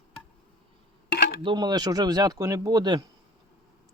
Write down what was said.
Думали, що вже взятку не буде.